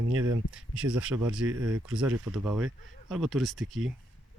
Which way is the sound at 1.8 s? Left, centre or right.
Centre.